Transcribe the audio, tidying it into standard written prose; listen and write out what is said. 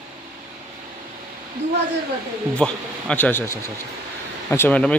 2000 ওয়াটের। বাহ, আচ্ছা আচ্ছা আচ্ছা আচ্ছা আচ্ছা আচ্ছা ম্যাডাম।